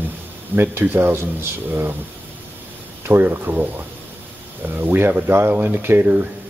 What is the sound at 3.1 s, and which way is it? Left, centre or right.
Speech, right.